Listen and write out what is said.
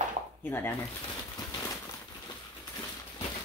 He's not down here.